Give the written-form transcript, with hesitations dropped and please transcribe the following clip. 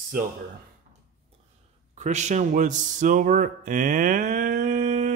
Silver. Christian Wood silver and